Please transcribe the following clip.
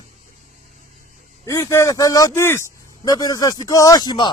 Ήρθε εθελοντής με πυροσβεστικό όχημα.